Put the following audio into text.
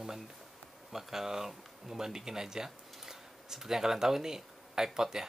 Bakal ngebandingin aja. Seperti yang kalian tahu ini iPod ya.